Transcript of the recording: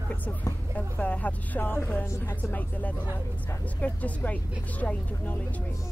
Of how to sharpen, how to make the leather work and stuff. It's just great exchange of knowledge, really.